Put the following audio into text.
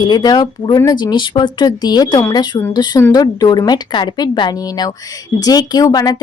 ফেলে দেওয়া পুরনো জিনিসপত্র দিয়ে তোমরা সুন্দর সুন্দর ডোরম্যাট কার্পেট বানিয়ে নাও। যে কেউ বানাতে।